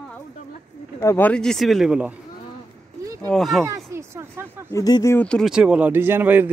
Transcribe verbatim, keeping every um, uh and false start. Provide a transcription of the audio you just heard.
ଭରି ଯିସି ବେଲେ ବୋଲ। ଓହୋ, ଇଦି ଇଦି ଉତରୁଛେ ବୋଲ ଡିଜାଇନ ବାଇର।